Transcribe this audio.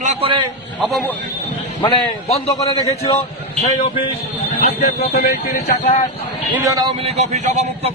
করে বন্ধ করে রেখেছিল, সেই অফিস আজকে প্রথমেই তিনি চাকলাহাট ইউনিয়ন আওয়ামী লীগ অফিস অবমুক্ত।